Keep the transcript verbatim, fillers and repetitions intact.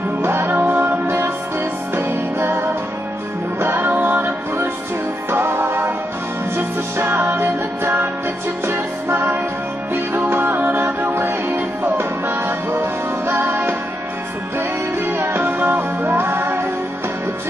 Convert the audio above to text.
No, I don't wanna mess this thing up. No, I don't wanna push too far. Just a shot in the dark that you just might be the one I've been waiting for my whole life. So baby, I'm alright.